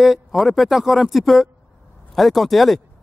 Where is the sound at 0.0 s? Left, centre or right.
Centre.